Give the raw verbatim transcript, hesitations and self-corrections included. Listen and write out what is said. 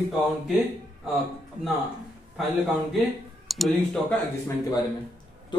Account के अपना final account के क्लोजिंग स्टॉक का एडजस्टमेंट के बारे में। तो।